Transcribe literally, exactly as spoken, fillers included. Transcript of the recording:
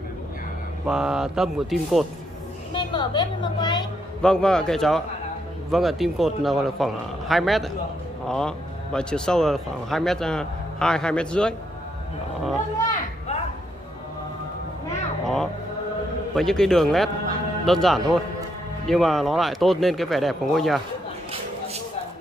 Và tâm của tim cột. Mày mở bếp mà quay. Vâng vâng ạ, kệ cháu ạ. Vâng ạ, tim cột là khoảng hai mét ạ. Đó. Và chiều sâu là khoảng hai mét hai, hai mét rưỡi. Đó. Đó. Với những cái đường nét đơn giản thôi, nhưng mà nó lại tôn lên cái vẻ đẹp của ngôi nhà.